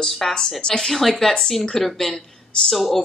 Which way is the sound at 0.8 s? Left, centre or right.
Centre.